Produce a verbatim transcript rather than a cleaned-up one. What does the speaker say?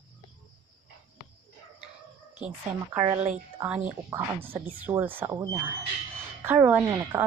Kinsay makarelate ani og kaon sa bisul sa una. Karon nga nagkaon.